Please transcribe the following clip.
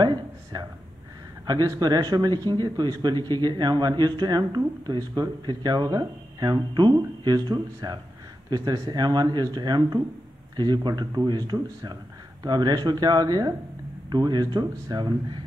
7। अगर इसको रेशो में लिखेंगे तो इसको लिखेंगे m1 is to m2, तो इसको फिर क्या होगा m2 is to 7। तो इस तरह से m1 is to m2 is equal to 2 is to 7। तो अब रेशो क्या आ गया 2 is to 7।